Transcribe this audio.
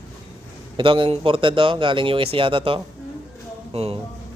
Ito ang imported oh, galing US yata to.